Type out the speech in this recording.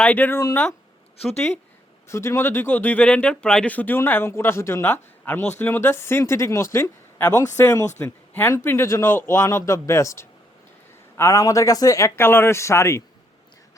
প্রাইডের ওড়না সুতি, সুতির মধ্যে দুই দুই ভেরিয়েন্টের প্রাইডের সুতি ওড়না এবং কোটা সুতি ওড়না। আর মসলিনের মধ্যে সিনথেটিক মসলিন এবং semi muslin, hand প্রিন্টের জন্য one of the best. আর আমাদের কাছে এক কালারের শাড়ি।